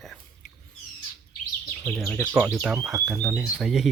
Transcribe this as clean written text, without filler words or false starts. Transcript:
ส่วนใหญ่ก็จะเกาะอยู่ตามผักกันตอนนี้ไฟยะหิ